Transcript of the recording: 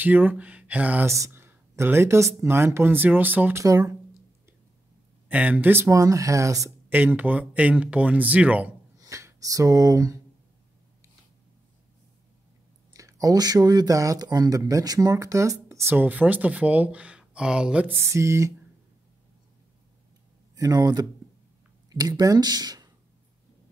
Here has the latest 9.0 software, and this one has 8.0. So I will show you that on the benchmark test. So first of all, let's see, the Geekbench.